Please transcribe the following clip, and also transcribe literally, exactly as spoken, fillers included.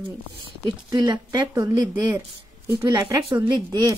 It will attract only there. It will attract only there.